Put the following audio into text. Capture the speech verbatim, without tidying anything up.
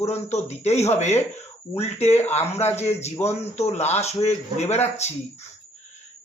তো দিতেই হবে, উল্টে আমরা যে জীবন্ত লাশ হয়ে ঘুরে বেড়াচ্ছি।